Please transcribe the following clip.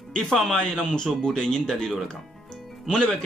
I faamaa ye i la musoo buutee ɲiŋ daliiloo le kaŋ. Muŋ ne be ke